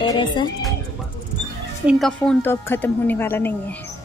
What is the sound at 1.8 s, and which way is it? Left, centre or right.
A woman's voice, centre.